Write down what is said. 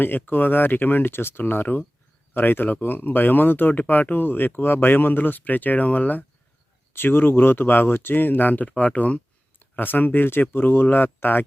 ఎక్కువగా రికమెండ్ చేస్తున్నారు రైతులకు. బయోమందుతోటి పాటు ఎక్కువ బయోమందులు స్ప్రే చేయడం వల్ల చిగురు గ్రోత్ బాగా వచ్చి దాంతో పాటు రసం పీల్చే పురుగుల.